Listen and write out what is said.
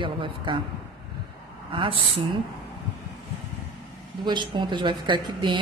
Ela vai ficar assim. Duas pontas vai ficar aqui dentro.